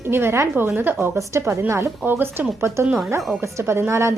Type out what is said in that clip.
ഇനി വരാൻ പോകുന്നത് ഓഗസ്റ്റ് 14-ഉം ഓഗസ്റ്റ് 31-ഉമാണ്. ഓഗസ്റ്റ് 14-ാം.